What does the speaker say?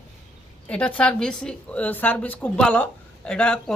এটা সার্ভিস খুব ভালো। এটা।